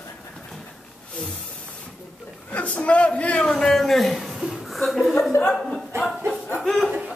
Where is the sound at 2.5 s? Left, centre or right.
Left.